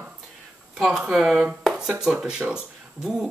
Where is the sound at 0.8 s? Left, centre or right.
Centre.